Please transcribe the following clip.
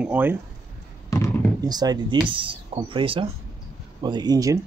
Oil inside this compressor or the engine.